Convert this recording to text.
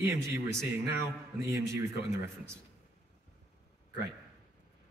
EMG we're seeing now and the EMG we've got in the reference. Great.